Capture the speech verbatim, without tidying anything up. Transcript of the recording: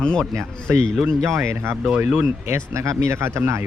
ทั้งหมดเนี่ยสี่รุ่นย่อยนะครับ โดยรุ่น S นะครับ มีราคาจำหน่าย